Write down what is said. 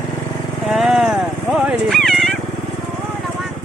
โอ้ยลิน ระวัง